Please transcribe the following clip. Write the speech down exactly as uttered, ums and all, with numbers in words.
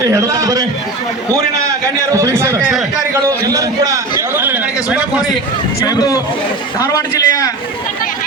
ಎಲ್ಲ ಊರಿನ ಗಣ್ಯರು, ಇಲಾಖೆಯ ಅಧಿಕಾರಿಗಳು ಎಲ್ಲರೂ ಕೂಡ ಎರಡು ತಂಡಗಳಿಗೆ ಶುಭ ಕೋರಿ ಈ ಒಂದು ಧಾರವಾಡ ಜಿಲ್ಲೆಯ.